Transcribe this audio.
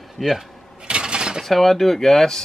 Yeah, that's how I do it, guys.